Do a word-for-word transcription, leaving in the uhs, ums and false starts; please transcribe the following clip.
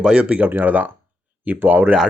Biopic அப்படின்னால தான். இப்போ அவருடைய.